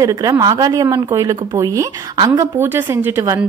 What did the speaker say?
இருக்கிற மாகாளியம்மன் கோயிலுக்கு போய் அங்க பூஜை செஞ்சுட்டு வந்து.